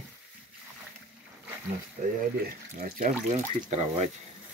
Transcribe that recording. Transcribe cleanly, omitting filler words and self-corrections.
Настояли. А сейчас будем фильтровать.